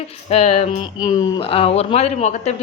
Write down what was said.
ஒரு மாதிரி முகத்தை.